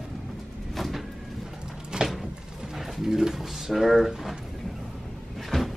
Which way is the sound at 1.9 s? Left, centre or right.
Right.